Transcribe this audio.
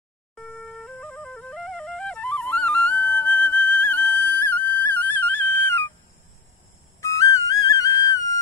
(no speech)